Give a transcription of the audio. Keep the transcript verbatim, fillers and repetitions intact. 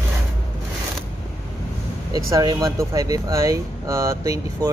X R M one two five F I, uh, twenty-four.